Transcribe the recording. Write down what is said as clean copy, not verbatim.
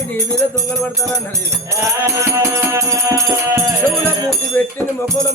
నీ మీద దొంగలు పడతారన్నది. చెవుల మూతి పెట్టింది, మొక్కల.